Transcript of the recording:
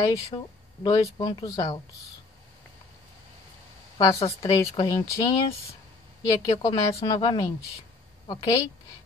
Baixo, dois pontos altos. Faço as três correntinhas e aqui eu começo novamente, ok?